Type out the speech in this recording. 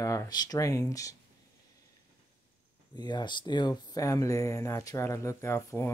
Are strange, we are still family, and I try to look out for